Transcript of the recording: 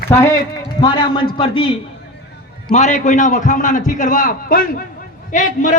સાહેબ, મારે આ મંચ પરથી મારે કોઈના વખામણા નથી કરવા, પણ એક મરદ.